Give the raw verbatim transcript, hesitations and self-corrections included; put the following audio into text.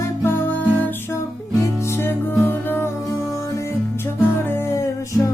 পাওয়া সব ইচ্ছেগুলো অনেক ঝড়ের।